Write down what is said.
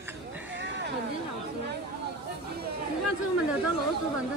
肯定好吃。你看吃我们柳州螺蛳粉。